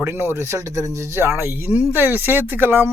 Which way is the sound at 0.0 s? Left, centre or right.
Right.